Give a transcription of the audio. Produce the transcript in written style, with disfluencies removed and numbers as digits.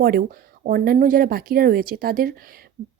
পরেও অন্যান্য যারা বাকিরা রয়েছে তাদের।